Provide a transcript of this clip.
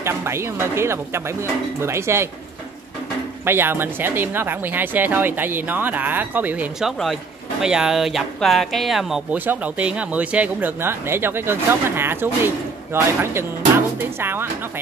170 kg là 170 17C. Bây giờ mình sẽ tiêm nó khoảng 12C thôi, tại vì nó đã có biểu hiện sốt rồi. Bây giờ dập cái một buổi sốt đầu tiên á, 10C cũng được nữa, để cho cái cơn sốt nó hạ xuống đi. Rồi khoảng chừng 3-4 tiếng sau á, nó khỏe.